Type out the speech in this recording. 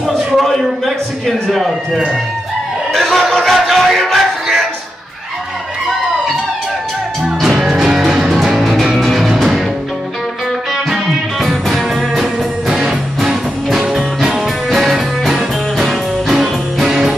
One's for all your Mexicans out there. This one goes out to all you Mexicans!